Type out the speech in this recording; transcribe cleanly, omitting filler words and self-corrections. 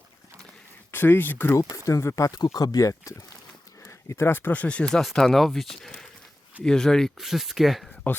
Czyjś grób, w tym wypadku kobiety. I teraz proszę się zastanowić, jeżeli wszystkie